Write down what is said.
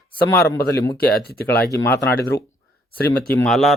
ಸಮಾರಂಭದಲ್ಲಿ ಮುಖ್ಯ ಅತಿಥಿಗಳಾಗಿ ಮಾತನಾಡಿದರು. ಶ್ರೀಮತಿ ಮಾಲಾ.